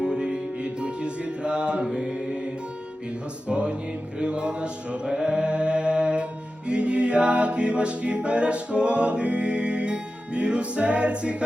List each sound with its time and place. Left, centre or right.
0.0 s music: right
1.9 s mantra: right
3.5 s music: right
4.2 s mantra: right
6.7 s music: right